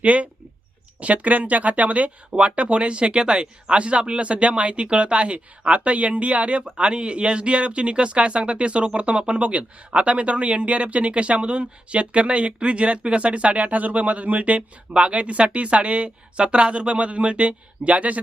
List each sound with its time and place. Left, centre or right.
0.0 s speech: right